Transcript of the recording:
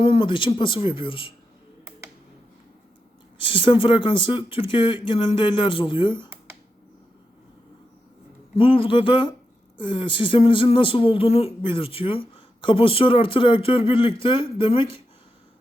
Olmadığı için pasif yapıyoruz. Sistem frekansı Türkiye genelinde 50 Hz oluyor. Burada da sisteminizin nasıl olduğunu belirtiyor. Kapasitör artı reaktör birlikte demek.